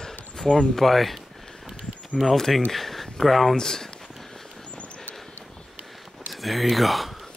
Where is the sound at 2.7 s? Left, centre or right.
Centre.